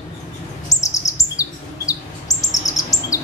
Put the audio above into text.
(no speech)